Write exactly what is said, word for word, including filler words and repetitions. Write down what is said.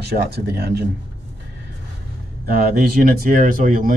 Out to the engine. Uh, these units here is all your